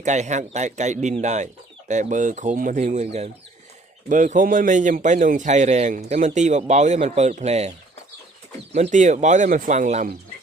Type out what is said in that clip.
ไก่หักไก่ดินได้ แต่เบอร์คมมันไม่เหมือนกัน เบอร์คมมันไม่จำเป็นต้องใช้แรง แต่มันตีเบาๆแต่มันเปิดแผล มันตีเบาๆแต่มันฟังลำ